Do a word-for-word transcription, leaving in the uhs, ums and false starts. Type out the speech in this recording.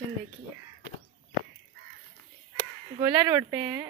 देखिए गोला रोड पे हैं।